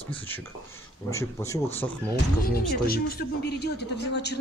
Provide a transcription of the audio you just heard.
Списочек. Вообще поселок Сахновка в нем стоит. Нет, мы все будем переделать, это взяла.